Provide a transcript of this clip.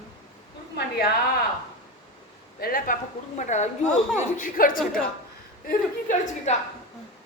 கொடுக்க மாட்டியா? வெள்ளை பாப்பா கொடுக்க மாட்டா. ஐயோ, இறுக்கி கடிச்சுக்கிட்டான், இறுக்கி கடிச்சுக்கிட்டான்.